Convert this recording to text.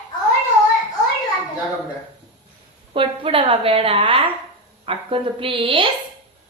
ಜಾಗ ಬಿಡ. ಕೊಟ್ಬಿಡವ, ಬೇಡ ಅಕ್ಕೊಂದು ಪ್ಲೀಸ್.